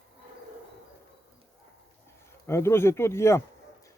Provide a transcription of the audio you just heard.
Друзі, тут є.